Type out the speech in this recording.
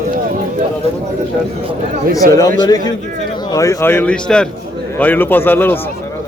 Selamünaleyküm. Hayırlı işler. Hayırlı pazarlar olsun.